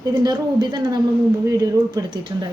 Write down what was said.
ഇതിന്റെ റൂബി തന്നെ നമ്മൾ മുമ്പ് വീഡിയോയിൽ ഉൾപ്പെടുത്തിയിട്ടുണ്ടായിരുന്നു.